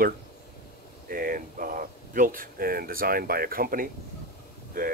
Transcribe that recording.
And built and designed by a company that